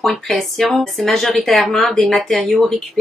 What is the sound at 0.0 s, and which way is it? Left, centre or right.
Speech, centre.